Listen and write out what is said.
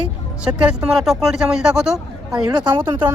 शेतकऱ्याचे तुम्हाला टॉप क्वालिटीच्या म्हशी दाखवतो आणि व्हिडिओ थांबवतो मित्रांनो.